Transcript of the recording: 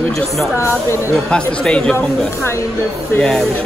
We were just not. Starving. We were past the stage of hunger. Kind of food. Yeah, we